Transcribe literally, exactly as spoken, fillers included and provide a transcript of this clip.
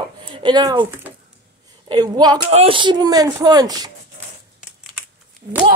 And now, a walk, oh, Superman punch! Walk.